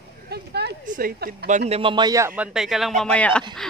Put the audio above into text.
Excited bande mamaya. Bantay ka lang mamaya.